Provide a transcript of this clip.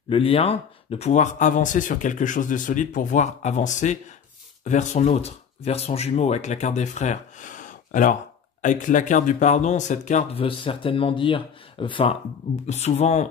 Le lien de pouvoir avancer sur quelque chose de solide pour voir avancer vers son autre, vers son jumeau avec la carte des frères. Alors, avec la carte du pardon, cette carte veut certainement dire, enfin, souvent.